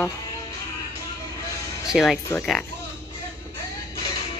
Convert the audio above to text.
She likes to look at.